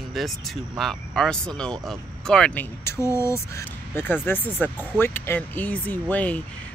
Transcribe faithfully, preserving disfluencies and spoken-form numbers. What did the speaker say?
This to my arsenal of gardening tools, because this is a quick and easy way.